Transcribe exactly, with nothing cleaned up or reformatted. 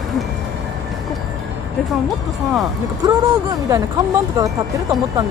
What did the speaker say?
でさ、もっとさ、なんかプロローグみたいな看板とかが立ってると思ったん。